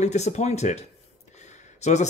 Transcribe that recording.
Disappointed. So as I